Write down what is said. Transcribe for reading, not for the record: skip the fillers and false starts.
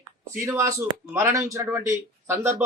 శ్రీనివాసు మరణించినటువంటి సందర్భం.